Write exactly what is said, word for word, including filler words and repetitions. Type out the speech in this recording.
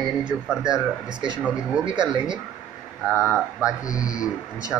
यानी जो further discussion होगी तो वो भी कर लेंगे। आ, बाकी इंशाअल्लाह।